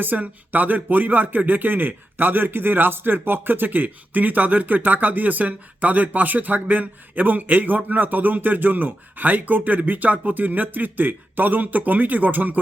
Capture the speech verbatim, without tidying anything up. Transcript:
তাদের পরিবারকে ডেকে এনে তাদেরকে তিনি রাষ্ট্রের পক্ষ থেকে তিনি তাদেরকে টাকা দিয়েছেন, তাদের পাশে থাকবেন এবং এই ঘটনা তদন্তের জন্য হাইকোর্টের বিচারপতির নেতৃত্বে তদন্ত কমিটি গঠন।